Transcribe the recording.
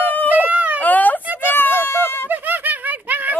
Oh, snap!